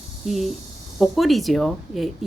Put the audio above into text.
이 옷걸이죠. 예,